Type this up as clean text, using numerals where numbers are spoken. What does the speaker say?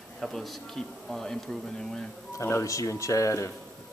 Help us keep improving and winning. I noticed you and Chad have